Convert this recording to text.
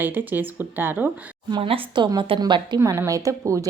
అయితే చేసుకుంటారు. మన స్తోమతను బట్టి మనమైతే పూజ.